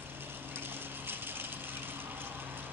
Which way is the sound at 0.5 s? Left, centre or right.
Right.